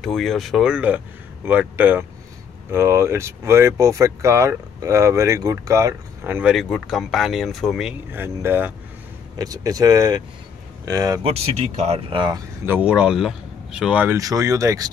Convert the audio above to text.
2 years old, but it's very perfect car, very good car and very good companion for me, and it's a good city car, the overall. So I will show you the